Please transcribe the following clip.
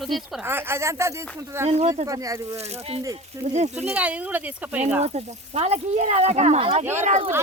అదంతా తీసుకుంటుంది, తీసుకొని అది చుంది. చున్నీగా ఇది కూడా తీసుకుపోయి. వాళ్ళకి ఇయ్యరు అలాగా.